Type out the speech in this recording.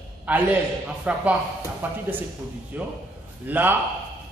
À l'aise en frappant à partir de cette position, là,